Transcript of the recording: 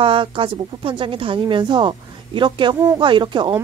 까지 목포판장에 다니면서 이렇게 홍어가 이렇게